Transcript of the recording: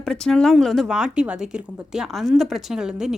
பிரச்சனைலாம் உங்களை வந்து வாட்டி வதக்கிருக்கும் பற்றியா, அந்த பிரச்சனைகள்லேருந்து.